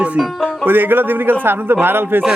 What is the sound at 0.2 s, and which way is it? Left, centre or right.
Speech, centre.